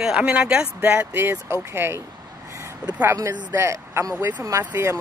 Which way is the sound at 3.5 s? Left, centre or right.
Right.